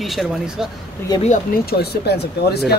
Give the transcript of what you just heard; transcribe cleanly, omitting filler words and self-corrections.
शेरवानी का, तो ये भी अपनी चॉइस से पहन सकते हैं। और इसके।